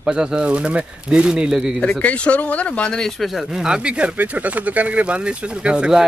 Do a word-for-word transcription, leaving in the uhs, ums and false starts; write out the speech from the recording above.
पचास हजार होने में देरी नहीं लगेगी। अरे कई शोरूम होता है ना बांधनी स्पेशल, आप भी घर पे छोटा सा दुकान के लिए बांधनी स्पेशल कर सकते हैं।